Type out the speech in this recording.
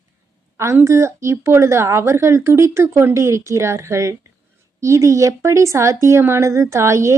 அங்கு இப்பொழுது அவர்கள் துடித்து கொண்டு இருக்கிறார்கள். இது எப்படி சாத்தியமானது தாயே?